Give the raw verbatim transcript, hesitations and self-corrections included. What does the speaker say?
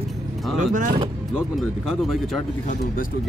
हाँ, बना रहे, ब्लॉग बन रहे, दिखा दो भाई के चाट भी दिखा दो, बेस्ट हो गया।